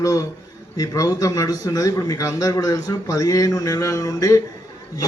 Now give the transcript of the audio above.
ఈ ప్రభుత్వం నడుస్తున్నది. ఇప్పుడు మీకు అందరు కూడా తెలుసు, 15 నెలల నుండి.